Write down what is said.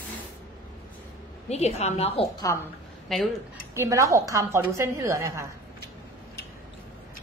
นี่กี่คำแล้ว6 คำไหนดูกินไปแล้ว6 คำขอดูเส้นที่เหลือหน่อยค่ะ